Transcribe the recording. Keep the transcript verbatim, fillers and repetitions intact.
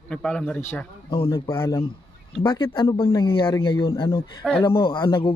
Nagpaalam na rin siya. Oh, nagpaalam. Bakit, ano bang nangyayari ngayon? Ano, alam mo, ah, nag